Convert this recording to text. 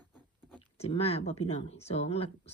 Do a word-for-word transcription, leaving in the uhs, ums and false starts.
สิมาบ่พี่น้องสองหลัก